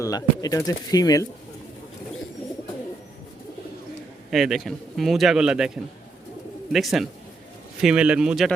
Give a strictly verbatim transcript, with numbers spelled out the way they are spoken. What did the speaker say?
এটা হচ্ছে ফিমেল। এই দেখেন মোজাগোলা দেখেন, দেখছেন ফিমেলের মোজাটা।